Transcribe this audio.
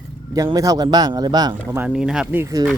ยังไม่เท่ากันบ้างอะไรบ้างประมาณนี้นะครับ นี่คือ